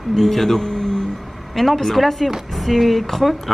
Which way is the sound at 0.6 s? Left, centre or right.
Left.